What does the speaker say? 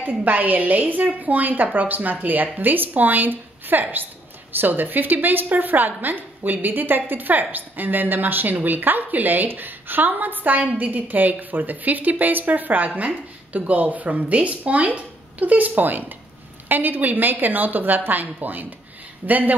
By a laser point approximately at this point first. So the 50 base pair fragment will be detected first, and then the machine will calculate how much time did it take for the 50 base pair fragment to go from this point to this point, and it will make a note of that time point. Then the